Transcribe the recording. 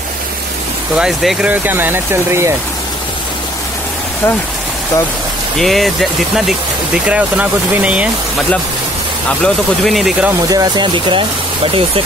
तो गाइस देख रहे हो क्या मेहनत चल रही है। हाँ, तो अब ये जितना दिख रहा है उतना कुछ भी नहीं है, मतलब आप लोगों को तो कुछ भी नहीं दिख रहा, मुझे वैसे यहाँ दिख रहा है, बट ये उससे।